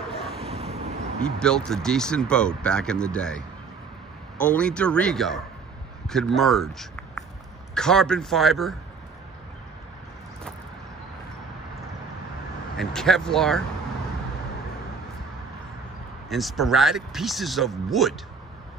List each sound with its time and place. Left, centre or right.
0.1 s vehicle: centre
0.4 s a sound: right
1.2 s speech: centre
12.7 s speech: centre
16.3 s speech: centre